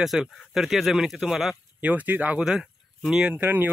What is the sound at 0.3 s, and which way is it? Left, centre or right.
Speech, centre.